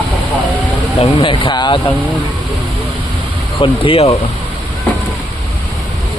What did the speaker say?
ทั้งแม่ค้าทั้ง คนเที่ยว